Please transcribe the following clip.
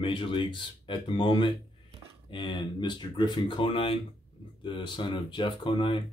Major leagues at the moment, and Mr. Griffin Conine, the son of Jeff Conine.